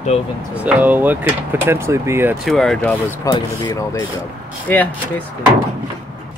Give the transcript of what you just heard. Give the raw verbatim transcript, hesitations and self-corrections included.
Dove into it. So what could potentially be a two-hour job is probably gonna be an all-day job. Yeah, basically.